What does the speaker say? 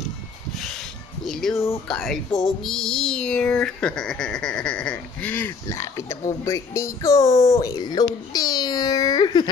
Hello, Carl Pogi here. Lapit na po birthday ko. Hello there.